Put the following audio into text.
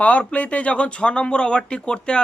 পাওয়ার প্লেতে যখন 6 নম্বর ওভারটি করতে